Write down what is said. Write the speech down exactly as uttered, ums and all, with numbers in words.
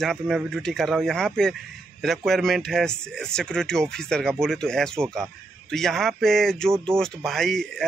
जहाँ पे मैं अभी ड्यूटी कर रहा हूँ, यहाँ पे रिक्वायरमेंट है सिक्योरिटी ऑफिसर का, बोले तो एस ओ का। तो यहाँ पे जो दोस्त भाई।